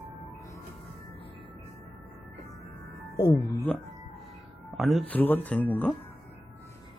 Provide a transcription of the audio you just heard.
어우, 이거 안에도 들어가도 되는 건가?